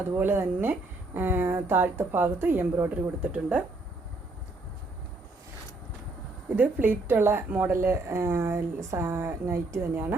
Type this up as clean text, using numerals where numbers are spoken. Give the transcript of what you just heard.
അതുപോലെ തന്നെ താഴത്തെ ഭാഗത്ത് എംബ്രോയ്ഡറി കൊടുത്തിട്ടുണ്ട്. ഇത് ഫ്ലീറ്റുള്ള മോഡൽ നൈറ്റി തന്നെയാണ്.